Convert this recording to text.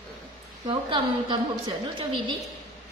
Gấu cầm hộp sữa đút cho vịt đi.